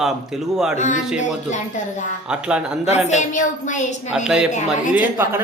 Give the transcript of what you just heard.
తెలుగువాడు, ఇంగ్లీష్ ఏమొద్దు. ఇట్లా అంటారుగా. అట్లా అందరూ అంటే సేమియా ఉప్మా చేసిన. అట్లా చెప్పు మరి. ఇవేం పక్కన.